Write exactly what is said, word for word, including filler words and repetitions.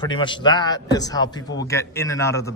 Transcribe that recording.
Pretty much that is how people will get in and out of the